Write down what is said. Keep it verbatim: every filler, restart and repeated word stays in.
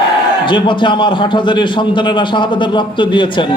যে পথে আমার হাটহাজারীর সন্তানেরা শাহাদাতের রক্ত দিয়েছেন।